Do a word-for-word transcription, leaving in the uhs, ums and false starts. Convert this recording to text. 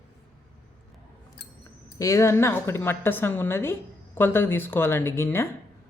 ఏదన్నా ఒకటి మట్టసంగా ఉన్నది కొలతకు తీసుకోవాలండి గిన్నె.